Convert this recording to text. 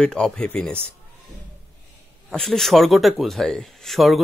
Of happiness. আসলে স্বর্গটা কোথায়? স্বর্গ।